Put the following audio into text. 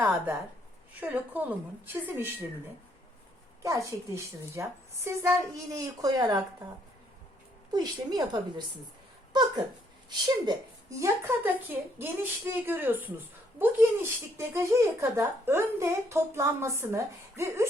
Beraber şöyle kolumun çizim işlemini gerçekleştireceğim. Sizler iğneyi koyarak da bu işlemi yapabilirsiniz. Bakın şimdi yakadaki genişliği görüyorsunuz. Bu genişlik degaje yakada önde toplanmasını ve üst